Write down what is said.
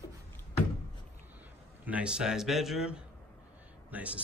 Nice size bedroom, nice and